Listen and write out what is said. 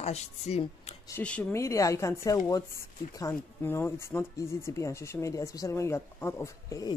To social media, you can tell what you can, you know, it's not easy to be on social media, especially when you're out of age.